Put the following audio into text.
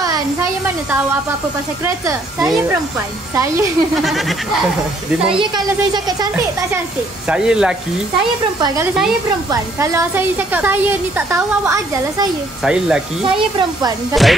Saya mana tahu apa-apa pasal kereta. Saya perempuan. Saya kalau saya cakap cantik, tak cantik. Saya lelaki. Saya perempuan. Kalau saya perempuan. Kalau saya cakap saya ni tak tahu, awak ajarlah saya. Saya lelaki. Saya perempuan. Saya